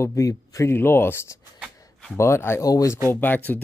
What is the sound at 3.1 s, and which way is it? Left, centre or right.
Speech, left.